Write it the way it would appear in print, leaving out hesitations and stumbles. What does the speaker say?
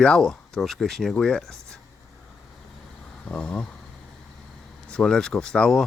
Biało, troszkę śniegu jest. O. Słoneczko wstało.